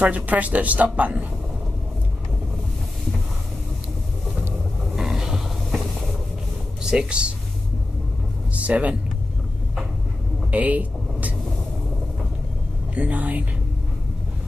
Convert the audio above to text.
Try to press the stop button. 6, 7, 8, 9.